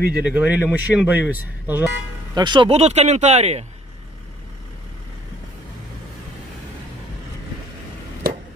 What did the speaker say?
Видели, говорили, мужчин боюсь. Пожалуйста. Так что, будут комментарии?